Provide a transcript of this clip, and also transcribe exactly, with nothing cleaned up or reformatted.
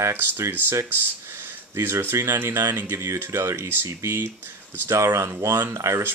Packs three to six. These are three ninety-nine and give you a two dollar E C B. It's a dollar on one Irish.